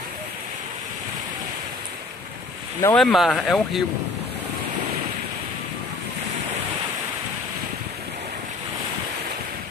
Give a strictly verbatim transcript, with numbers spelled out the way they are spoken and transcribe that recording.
Não é mar, é um rio.